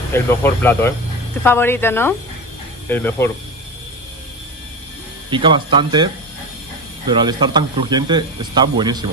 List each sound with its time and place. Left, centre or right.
0.1 s speech: centre
5.3 s speech: centre
7.1 s speech: centre